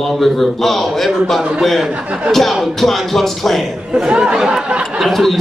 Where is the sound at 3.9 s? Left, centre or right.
Centre.